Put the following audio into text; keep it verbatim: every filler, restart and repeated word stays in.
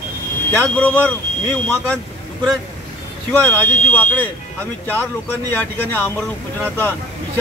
त्याचबरोबर मी उमाकांत डुकरे शिवाय राजेशजी वाकडे, आम्ही चार लोकांनी या ठिकाणी आमरण उपोषणाचा.